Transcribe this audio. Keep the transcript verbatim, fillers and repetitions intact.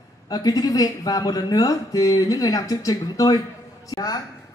À, kính thưa quý vị, và một lần nữa thì những người làm chương trình của chúng tôi đã.